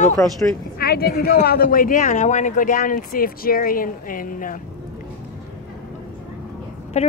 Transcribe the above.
Go across the street? I didn't go all the way down. I want to go down and see if Jerry and but.